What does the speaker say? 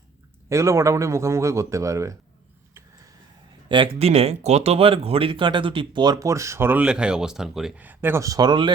এগুলো মোটামুটি মুখে মুখে করতে পারবে। একদিনে কতবার ঘড়ির কাঁটা দুটি পরপর সরলরেখায় অবস্থান করে? দেখো, সরল।